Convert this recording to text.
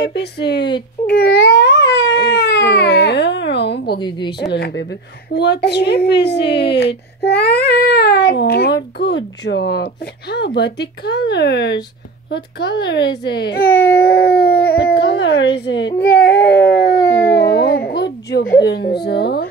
Shape is it? Square. Oh, pagigising lang ng bebe. What shape is it? Oh, good job. How about the colors? What color is it? What color is it? Oh, good job, Denzel.